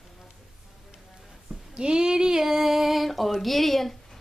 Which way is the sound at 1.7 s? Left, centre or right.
Right.